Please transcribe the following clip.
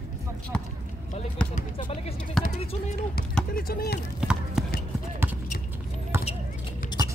Balik kayo sa depensa, balik kayo sa depensa. Diretso na yan, oh. Diretso na yan.